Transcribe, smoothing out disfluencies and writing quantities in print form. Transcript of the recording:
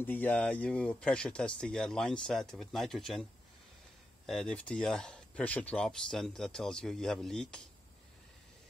You pressure test the Linesat with nitrogen, and if the pressure drops, then that tells you you have a leak.